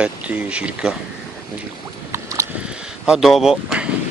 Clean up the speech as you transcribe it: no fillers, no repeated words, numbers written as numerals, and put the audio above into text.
Circa. A dopo.